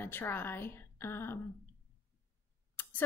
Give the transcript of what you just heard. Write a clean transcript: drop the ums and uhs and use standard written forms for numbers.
Try. So